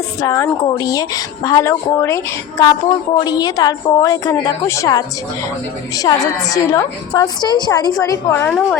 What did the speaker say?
স্নান করিয়ে ভালো করে কাপড় পরিয়ে তারপর এখানে দেখো সাজাচ্ছিল। ফার্স্টেই শাড়ি ফাড়ি পরানো।